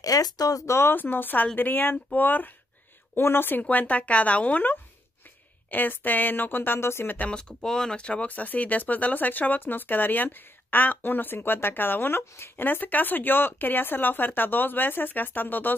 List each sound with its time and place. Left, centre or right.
0.9 s speech: left
3.2 s speech: left
3.7 s a woman's voice: left
5.7 s speech: left
7.2 s speech: left
8.0 s speech: left
8.3 s speech: left
12.6 s speech: left